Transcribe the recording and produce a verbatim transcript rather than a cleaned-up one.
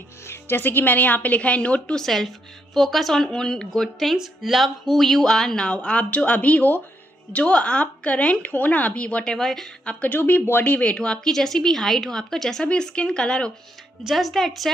जैसे कि मैंने यहाँ पे लिखा है note to self, focus on own good things, love who you are now. आप जो अभी हो, जो आप करंट हो ना अभी, what ever आपका जो भी बॉडी वेट हो, आपकी जैसी भी हाइट हो, आपका जैसा भी स्किन कलर हो, जस्ट that.